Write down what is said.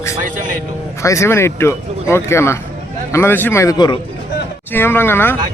5782. 5782. Okay అన్న. అన్నది వచ్చి మైదుకూరు. ఏం రంగు అన్న?